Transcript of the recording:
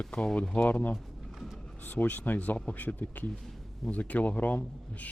Така от гарна, сочна і запах ще такий. Ну, за кілограм.